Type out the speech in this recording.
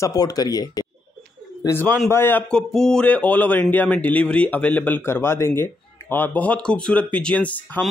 Support करिए। रिजवान भाई आपको पूरे ऑल ओवर इंडिया में डिलीवरी अवेलेबल करवा देंगे और बहुत खूबसूरत पिजियंस हम।